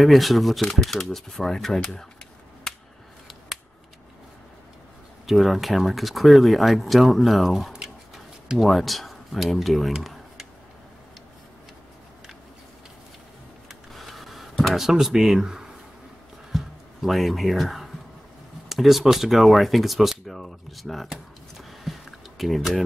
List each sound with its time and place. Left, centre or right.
0.0 s speech: centre
5.2 s speech: centre
7.7 s tick-tock: centre
13.7 s a sound: centre
18.7 s speech: centre
21.5 s a sound: centre
22.4 s speech: centre